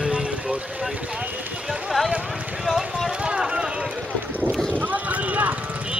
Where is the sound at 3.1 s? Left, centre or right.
Right.